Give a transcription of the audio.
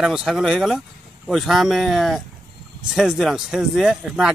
ছাগল হয়ে গেল। ওই সময় আমি সেচ দিলাম, সেচ দিয়ে।